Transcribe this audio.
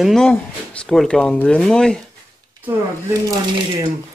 Длину, сколько он длиной? Так, длина меряем.